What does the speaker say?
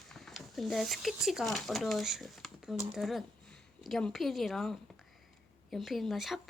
근데 스케치가 어려우실 분들은 연필이나 샤프.